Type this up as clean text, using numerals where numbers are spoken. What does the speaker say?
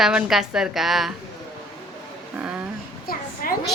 7 காசு தான் இருக்கா? ஆ.